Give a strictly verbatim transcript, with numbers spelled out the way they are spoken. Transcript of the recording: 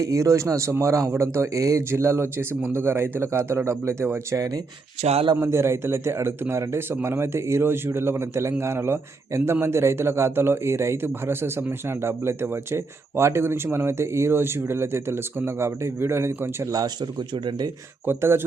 ఈ రోజున సోమవారం అవ్వడంతో ఏ ఏ జిల్లాలో వచ్చేసి ముందుగా రైతుల ఖాతాలో డబ్బులు అయితే వచ్చాయని చాలామంది రైతులు అయితే అడుగుతున్నారండి. సో మనమైతే ఈ రోజు వీడియోలో మన తెలంగాణలో ఎంతమంది రైతుల ఖాతాలో ఈ రైతు భరోసా సంబంధించిన డబ్బులు అయితే వచ్చాయి, వాటి గురించి మనమైతే ఈ రోజు వీడియోలో అయితే తెలుసుకుందాం. కాబట్టి వీడియో అనేది కొంచెం లాస్ట్ వరకు చూడండి. కొత్తగా.